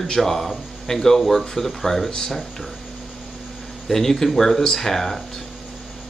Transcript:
Job and go work for the private sector. Then you can wear this hat.